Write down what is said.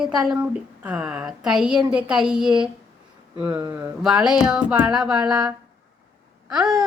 തലമുടി. ആ, കൈ എന്തേ? കയ്യ്. വളയോ? വള വള. ആ.